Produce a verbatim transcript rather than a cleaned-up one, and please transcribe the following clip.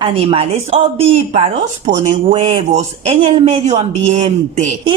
Animales ovíparos ponen huevos en el medio ambiente y